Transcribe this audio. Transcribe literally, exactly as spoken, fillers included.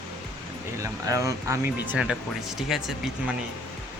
এলাম। আর আমি বিছানাটা করেছি, ঠিক আছে, মানে।